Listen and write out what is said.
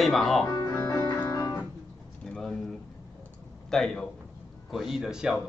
以嘛吼？你们带有诡异的笑容。